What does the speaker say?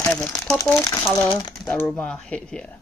I have a purple color Daruma head here.